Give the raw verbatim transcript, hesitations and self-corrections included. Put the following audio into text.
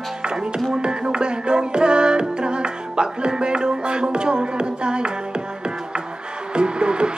ចង់មានឈ្មោះនៅក្នុងបេះដូងត្រាត្រាបើកភ្លើងបេះដូងឲ្យបងចូលកុំកន្តាយយ៉ាយ៉ាយ៉ាយ៉ាយើងបដូរគ្រប់។